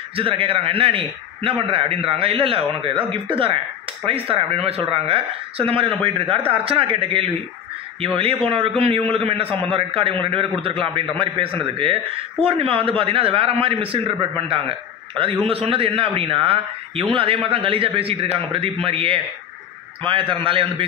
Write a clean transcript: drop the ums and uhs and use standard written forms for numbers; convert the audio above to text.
விசித்ரா கேட்குறாங்க, என்ன நீ என்ன பண்ணுற அப்படின்றாங்க. இல்லை இல்லை உனக்கு ஏதோ கிஃப்ட்டு தரேன், ப்ரைஸ் தரேன் அப்படின்ற மாதிரி சொல்கிறாங்க. ஸோ இந்த மாதிரி ஒன்று போயிட்டு இருக்கு. அடுத்து அர்ச்சனா கேட்ட கேள்வி, இவன் வெளியே போனவருக்கும் இவங்களுக்கும் என்ன சம்மந்தம், ரெட் கார்டு இவங்க ரெண்டு பேரும் கொடுத்துருக்கலாம் அப்படின்ற மாதிரி பேசுனதுக்கு பூர்ணிமா வந்து பார்த்தீங்கன்னா அதை வேற மாதிரி மிஸ்இன்டர்பிரேட் பண்ணிட்டாங்க. அதாவது இவங்க சொன்னது என்ன அப்படின்னா, இவங்களும் அதே மாதிரி தான் கலீஜாக பேசிகிட்டு இருக்காங்க பிரதீப் மாதிரியே, வாயை திறந்தாலே வந்து.